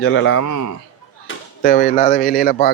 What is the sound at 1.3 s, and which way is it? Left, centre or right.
Chop, left.